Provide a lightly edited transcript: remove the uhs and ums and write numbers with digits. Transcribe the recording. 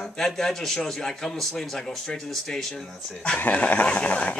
That just shows you. I come to Salinas, I go straight to the station. And that's it. And I